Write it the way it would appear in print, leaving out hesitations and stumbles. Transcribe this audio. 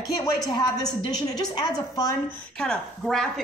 I can't wait to have this edition. It just adds a fun kind of graphic.